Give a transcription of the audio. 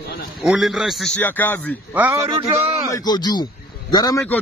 Ulinirahisishia kazi. Sababu gharama iko juu. Gharama iko.